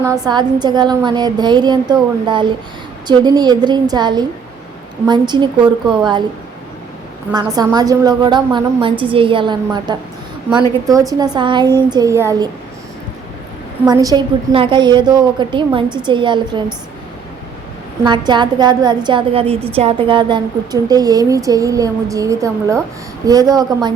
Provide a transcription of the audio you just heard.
మనం సాధించగలం అనే ధైర్యంతో ఉండాలి. చెడుని ఎదిరించాలి, మంచిని కోరుకోవాలి. మన సమాజంలో కూడా మనం మంచి చేయాలన్నమాట. మనకి తోచిన సహాయం చేయాలి. మనిషి అయి పుట్టినాక ఏదో ఒకటి మంచి చెయ్యాలి ఫ్రెండ్స్. నాకు చేత కాదు, అది చేత కాదు, ఇది చేత కాదు అని కూర్చుంటే ఏమీ చేయలేము జీవితంలో. ఏదో ఒక మంచి.